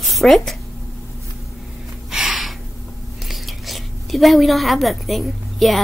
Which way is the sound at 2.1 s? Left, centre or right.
Centre.